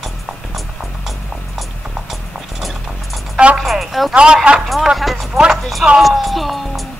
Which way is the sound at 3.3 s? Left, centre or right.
Right.